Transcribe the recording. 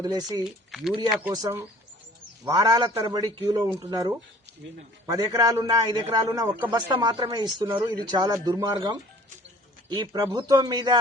వదిలేసి యూరియా కోసం వారాల తరబడి క్యూలో ఉంటున్నారు. 10 ఎకరాలున్నా 5 ఎకరాలున్నా ఒక్క బస్తా మాత్రమే ఇస్తున్నారు. ఇది చాలా దుర్మార్గం. ఈ ప్రభుత్వం మీద.